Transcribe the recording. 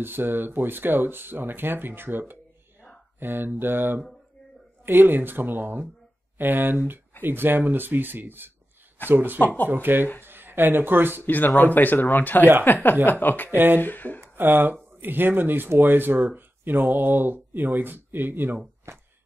Boy Scouts on a camping trip, and aliens come along and examine the species, so to speak. Okay, and of course he's in the wrong place at the wrong time. Yeah. Okay. And him and these boys are, you know, all, you know,